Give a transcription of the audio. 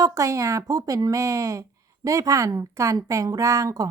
ไกอาผู้เป็นแม่ได้ผ่านการแปลงร่างของ